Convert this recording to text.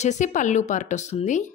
వచ్చేసి పళ్ళు పార్ట్ వస్తుంది.